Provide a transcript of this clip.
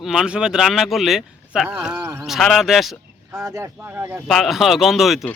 মানুষের বাড়িতে রান্না করলে সারা দেশ সারা দেশ পাকা গেছে। গন্ধ হইতো।